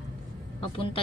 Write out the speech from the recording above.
Papunta.